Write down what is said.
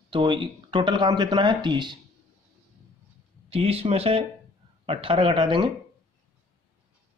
तो टोटल काम कितना है 30, 30 में से 18 घटा देंगे।